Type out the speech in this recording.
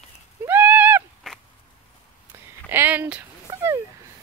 And.